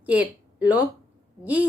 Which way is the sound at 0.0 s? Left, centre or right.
Centre.